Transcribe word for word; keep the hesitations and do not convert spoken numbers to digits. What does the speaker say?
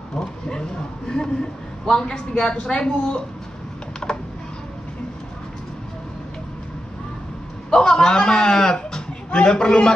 Uang cash tiga ratus ribu. Oh, nggak makan. Selamat. Tidak perlu makan.